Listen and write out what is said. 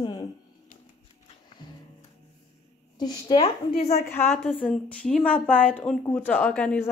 Die Stärken dieser Karte sind Teamarbeit und gute Organisation.